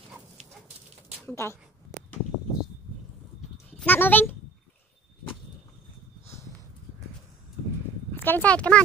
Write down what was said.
Okay. It's not moving. Let's get inside. Come on.